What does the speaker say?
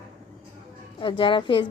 আর যারা ফেসবুক।